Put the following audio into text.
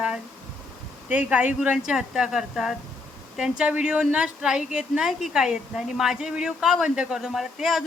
ते गाईगुरांची हत्या करतात, त्यांच्या व्हिडिओंना स्ट्राईक येत नाही की काय येत नाही आणि माझे व्हिडिओ का बंद करतो, मला ते अजून.